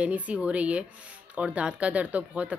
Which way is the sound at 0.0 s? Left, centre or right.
Right.